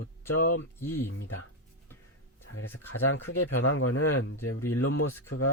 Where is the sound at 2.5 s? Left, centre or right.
Left.